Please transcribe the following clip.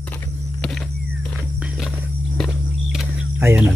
Ayan.